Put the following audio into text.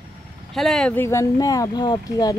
Hello everyone, मैं आभा आपकी garden.